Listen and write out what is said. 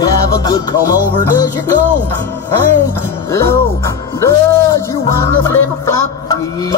Have a good comb over? Does your comb hang low? Does your wire flip flop?